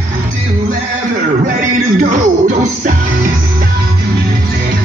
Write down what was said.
Leather, ready to go. Don't stop.